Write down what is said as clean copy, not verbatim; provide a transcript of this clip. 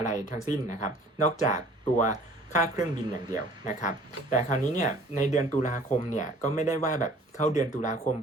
อะไรทั้งสิ้นนะครับ นอกจากตัวค่าเครื่องบินอย่างเดียวนะครับ แต่คราวนี้เนี่ยในเดือนตุลาคมเนี่ยก็ไม่ได้ว่าแบบเข้าเดือนตุลาคม